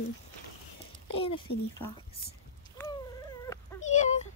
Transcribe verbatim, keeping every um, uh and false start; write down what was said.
And a finny fox. Yeah.